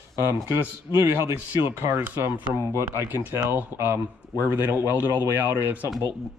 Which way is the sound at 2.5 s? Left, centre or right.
Right.